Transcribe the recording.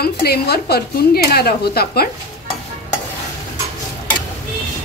फ्लेमवर परतून घेणार आहोत आपण.